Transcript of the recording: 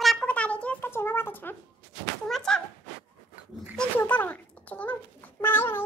और आपको बता देती हूँ, उसका चूरमा बहुत अच्छा है। चूरमा अच्छा है, ये घी का बना है एक्चुअली ना, मलाई बनाई।